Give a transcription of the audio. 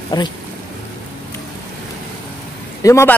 Aray. Yung mga bata.